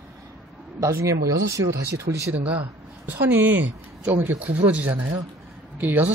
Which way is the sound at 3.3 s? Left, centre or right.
Right.